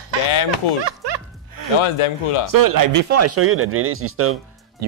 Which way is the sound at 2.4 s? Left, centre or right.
Right.